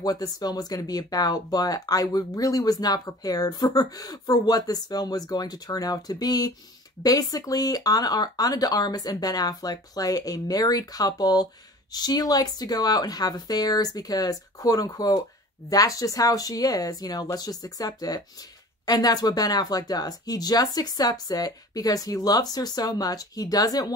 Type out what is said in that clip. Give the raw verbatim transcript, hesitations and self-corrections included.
What this film was gonna be about, but I would really was not prepared for, for what this film was going to turn out to be. Basically, Ana, Ar- Ana de Armas and Ben Affleck play a married couple. She likes to go out and have affairs because, quote unquote, that's just how she is. You know, let's just accept it. And that's what Ben Affleck does. He just accepts it because he loves her so much. He doesn't want